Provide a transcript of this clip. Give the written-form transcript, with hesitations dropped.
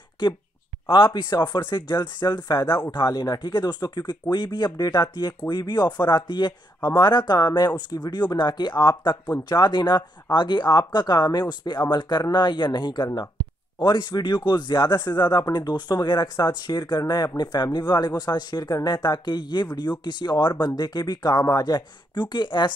कि आप इस ऑफ़र से जल्द से जल्द फ़ायदा उठा लेना, ठीक है दोस्तों। क्योंकि कोई भी अपडेट आती है, कोई भी ऑफ़र आती है, हमारा काम है उसकी वीडियो बना के आप तक पहुंचा देना। आगे आपका काम है उस पर अमल करना या नहीं करना। और इस वीडियो को ज़्यादा से ज़्यादा अपने दोस्तों वगैरह के साथ शेयर करना है, अपने फैमिली वाले के साथ शेयर करना है, ताकि ये वीडियो किसी और बंदे के भी काम आ जाए। क्योंकि ऐसे।